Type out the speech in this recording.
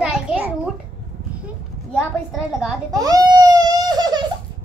आएंगे रूट यहाँ पर इस तरह लगा देते हैं।